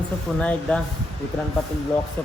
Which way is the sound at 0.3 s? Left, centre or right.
Centre.